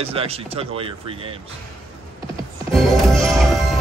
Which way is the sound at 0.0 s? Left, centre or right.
Right.